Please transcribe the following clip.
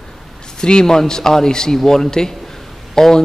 3 months RAC warranty, all.